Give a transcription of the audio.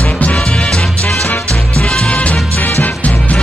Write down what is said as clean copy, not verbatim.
(no speech)